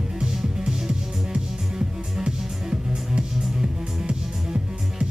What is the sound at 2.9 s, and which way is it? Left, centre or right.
Music, centre.